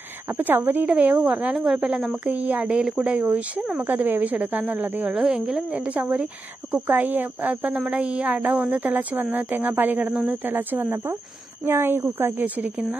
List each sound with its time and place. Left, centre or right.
0.4 s speech: right
0.8 s speech: right
3.8 s speech: right
5.1 s speech: centre
5.9 s speech: right
7.7 s speech: centre; by 10.9 s right
11.6 s speech: right